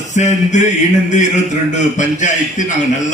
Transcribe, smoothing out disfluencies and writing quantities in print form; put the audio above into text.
சேர்ந்து இணைந்து 22 பஞ்சாயத்து நாங்கள் நல்லா.